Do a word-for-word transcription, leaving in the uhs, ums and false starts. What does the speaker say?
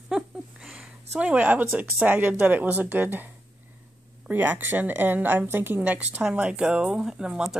So anyway, I was excited that it was a good reaction, and I'm thinking next time I go in a month.